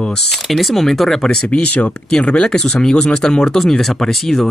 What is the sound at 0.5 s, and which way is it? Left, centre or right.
Speech, centre.